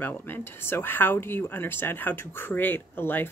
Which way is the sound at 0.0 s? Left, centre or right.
Left.